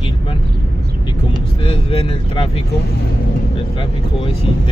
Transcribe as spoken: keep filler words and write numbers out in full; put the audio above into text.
Jiquilpan, y como ustedes ven el tráfico, el tráfico es intenso.